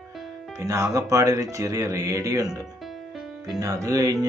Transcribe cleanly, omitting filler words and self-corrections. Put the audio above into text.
പിന്നെ ആകെപ്പാടെ ഒരു ചെറിയ റേഡിയോ ഉണ്ട്. പിന്നെ അത് കഴിഞ്ഞ്.